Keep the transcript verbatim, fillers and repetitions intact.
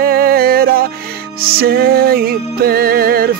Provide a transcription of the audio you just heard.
Sei perfetta.